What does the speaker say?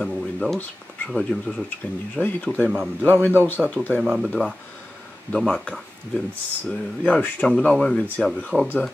Windows. Przechodzimy troszeczkę niżej i tutaj mamy dla Windowsa, tutaj mamy do Maca. Więc ja już ściągnąłem, więc ja wychodzę.